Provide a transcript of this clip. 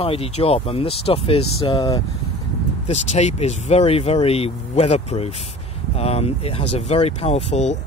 Tidy job, and this stuff is, this tape is very, very weatherproof. It has a very powerful